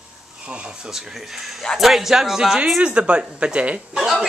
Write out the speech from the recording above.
Oh, that feels great. Yeah, Wait, Jugs, did you use the bidet?